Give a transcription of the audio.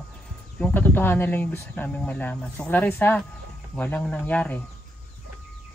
Yung katotohanan lang yung gusto naming malaman. So Clarissa, walang nangyari.